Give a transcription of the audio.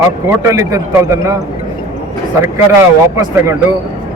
ಆ ಕೋರ್ಟಲ್ಲಿದ್ದಂಥದ್ದನ್ನು ಸರ್ಕಾರ ವಾಪಸ್ ತಗೊಂಡು.